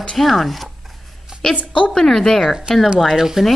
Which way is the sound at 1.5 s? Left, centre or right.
Left.